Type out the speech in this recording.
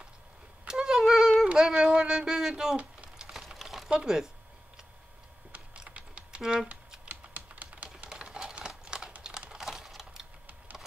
Hot.